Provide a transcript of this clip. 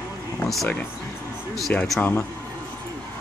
One second. CI trauma.